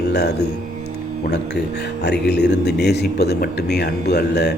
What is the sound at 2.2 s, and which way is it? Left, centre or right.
Speech, left.